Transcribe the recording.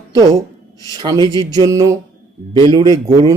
তো স্বামীজির জন্য বেলুড়ে গরু।